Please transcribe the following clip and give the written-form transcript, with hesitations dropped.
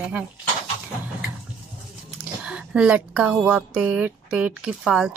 हैं। लटका हुआ पेट, पेट की फालतू।